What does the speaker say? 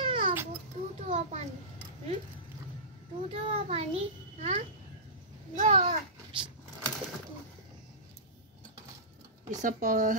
Tuto pani. Tuto pani. Ha? Go. Isa pa.